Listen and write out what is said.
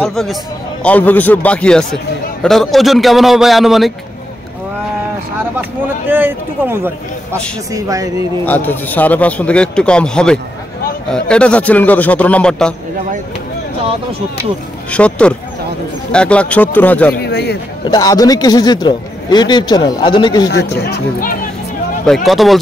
অল্প কিছু বাকি আছে। এটার ওজন কেমন হবে ভাই আনুমানিক? 5.5 মনের একটু কম হবে, 5 কেজি বাইরে। আচ্ছা আচ্ছা, 5.5 মণ থেকে একটু কম হবে। এটা চাচ্ছিলেন কত 17 নম্বরটা? এটা ভাই চাওয়া দাম 70। 70, 1,70,000। এটা আধুনিক কৃষি চিত্র ইউটিউব চ্যানেল, আধুনিক কৃষি চিত্র। ভাই কত বলছেন?